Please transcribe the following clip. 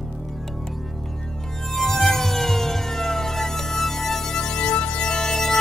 (no speech)